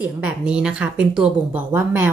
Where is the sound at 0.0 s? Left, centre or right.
Centre.